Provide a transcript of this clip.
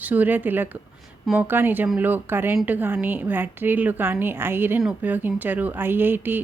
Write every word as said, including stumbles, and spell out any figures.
Suryatilak మెకానిజంలో current గానీ, బ్యాటరీలు కానీ, ఐరన్ ఉపయోగించరు. ఐఐటి.